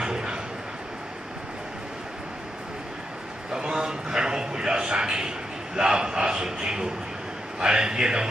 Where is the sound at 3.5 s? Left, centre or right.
Right.